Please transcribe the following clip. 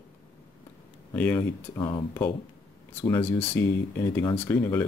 And you're gonna hit power. As soon as you see anything on screen, you're gonna let